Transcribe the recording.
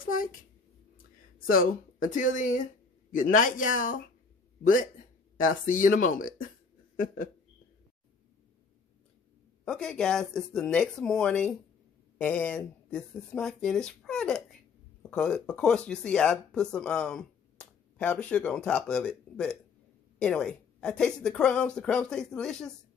Like. So until then, good night, y'all. But I'll see you in a moment. Okay, guys, it's the next morning, and this is my finished product. Of course, you see I put some powdered sugar on top of it. But anyway, I tasted the crumbs. The crumbs taste delicious.